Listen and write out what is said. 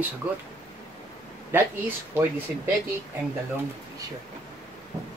Sagot. That is for the synthetic and the long division.